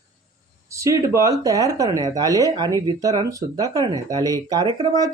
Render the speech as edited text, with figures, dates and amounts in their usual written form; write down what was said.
Seed ball तयार करण्यात आले आणि वितरण सुद्धा करण्यात आले. कार्यक्रमात.